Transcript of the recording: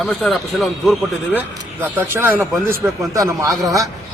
Commissioner ಆಫೀಸಲ್ಲಿ ಒಂದು ದೂರು ಕೊಟ್ಟಿದ್ದೀವಿ. ತಕ್ಷಣ ಇವನ್ನ ಬಂಧಿಸಬೇಕು ಅಂತ ನಮ್ಮ ಆಗ್ರಹ.